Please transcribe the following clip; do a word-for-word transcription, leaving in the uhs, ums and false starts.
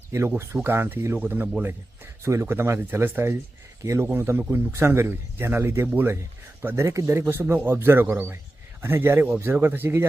એ લોકો શું કારણથી એ લોકો તમને બોલે છે? શું એ લોકો તમારાથી જલસ થાય છે કે એ લોકોનું તમે કોઈ નુકસાન કર્યું છે જેના લીધે બોલે છે? તો આ દરેકે દરેક વસ્તુ તમે ઓબ્ઝર્વ કરો ભાઈ. અને જ્યારે ઓબ્ઝર્વ કરતા શીખી જાય.